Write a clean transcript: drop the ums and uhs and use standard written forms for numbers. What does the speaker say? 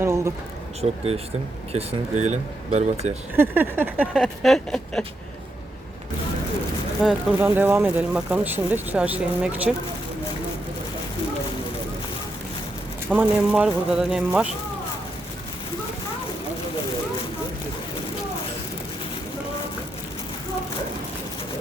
Oldu. Çok değiştim. Kesinlikle gelin. Berbat yer. Evet, buradan devam edelim bakalım şimdi çarşıya inmek için. Ama nem var, burada da nem var.